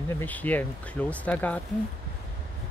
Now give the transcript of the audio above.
Befinde mich hier im Klostergarten.